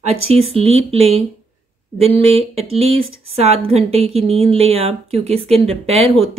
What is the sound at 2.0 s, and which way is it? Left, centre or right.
Speech, right.